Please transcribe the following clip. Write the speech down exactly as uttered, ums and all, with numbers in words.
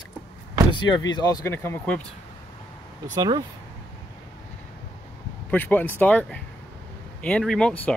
The C R V is also gonna come equipped with sunroof, push button start, and remote start.